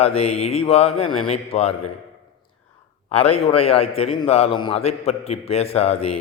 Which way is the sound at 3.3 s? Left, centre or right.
Left.